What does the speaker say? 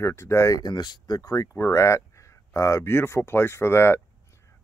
Here today in the creek we're at, beautiful place for that.